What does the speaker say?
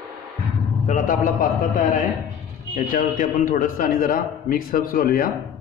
तर आता आपला पास्ता तयार आहे. याच्यावरती आपण थोडंसं आणि जरा मिक्स हर्ब्स घालूया.